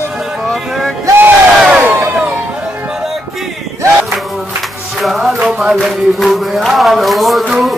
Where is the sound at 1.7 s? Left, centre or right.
Centre.